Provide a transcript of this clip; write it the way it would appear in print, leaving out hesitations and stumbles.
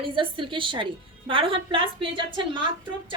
আলিজা সিল্কের sari 12 had plus পেয়ে যাচ্ছেন মাত্র।